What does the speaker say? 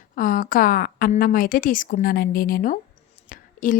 అన్నం అయితే తీసుకున్నానండి నేను. ఇలా.